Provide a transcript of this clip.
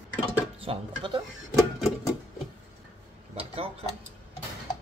Слагам купата. Бъркалка.